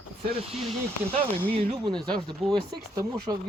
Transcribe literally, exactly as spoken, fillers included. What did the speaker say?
Серед всіх лінійки кентаврів мій улюблений завжди був S X, тому що